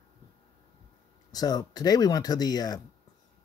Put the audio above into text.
So today we went to the